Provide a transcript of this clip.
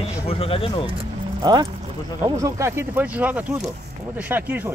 Eu vou jogar de novo. Hã? Vamos jogar aqui, depois a gente joga tudo. Vamos deixar aqui, Júnior.